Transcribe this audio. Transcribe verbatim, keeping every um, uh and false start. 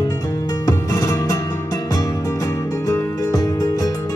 (no speech)